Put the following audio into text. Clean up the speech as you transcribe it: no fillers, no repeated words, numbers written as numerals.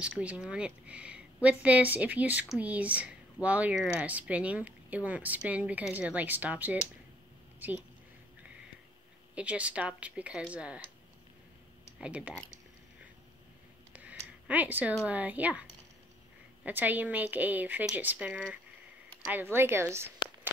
Squeezing on it. With this, if you squeeze while you're spinning, it won't spin because it like stops it. See? It just stopped because I did that. Alright, so yeah. That's how you make a fidget spinner out of Legos.